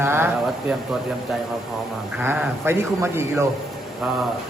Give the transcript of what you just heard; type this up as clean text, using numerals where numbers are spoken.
นะ ว่าเตรียมตัวเตรียมใจมาพร้อมครับ ไฟต์นี้คุมมากี่กิโล ก็